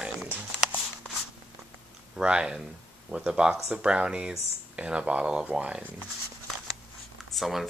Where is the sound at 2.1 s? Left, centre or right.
Centre.